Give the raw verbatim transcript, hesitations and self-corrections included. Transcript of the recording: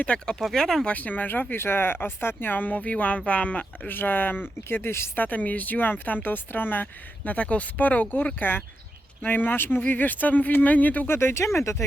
I tak opowiadam właśnie mężowi, że ostatnio mówiłam wam, że kiedyś z tatem jeździłam w tamtą stronę na taką sporą górkę. No i mąż mówi, wiesz co, mówi, my niedługo dojdziemy do tej